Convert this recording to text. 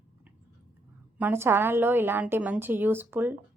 మన ఛానల్లో ఇలాంటి మంచి యూస్ఫుల్.